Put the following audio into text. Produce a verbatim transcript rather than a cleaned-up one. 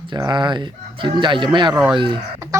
ใช่ ชิ้นใหญ่จะไม่อร่อย มันต้